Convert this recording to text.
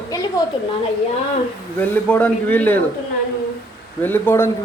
వెళ్ళిపోతున్నానయ్యా. వెళ్ళిపోవడానికి వీలు లేదు. వెళ్ళిపోతున్నాను. వెళ్ళిపోవడానికి.